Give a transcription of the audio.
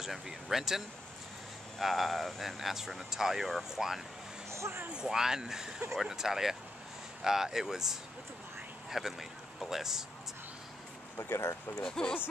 Envy in Renton, and ask for Natalia or Juan. Juan. Juan or Natalia. It was heavenly bliss. With a Y. Look at her. Look at that face.